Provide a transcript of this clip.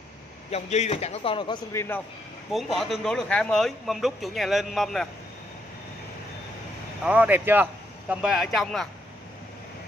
Dòng Di thì chẳng có con nào có sơn rin đâu. Bốn vỏ tương đối là khá mới, mâm đúc chủ nhà lên mâm nè. Đó, đẹp chưa? Cầm về ở trong nè.